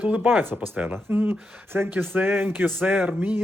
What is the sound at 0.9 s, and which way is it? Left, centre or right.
Speech, right.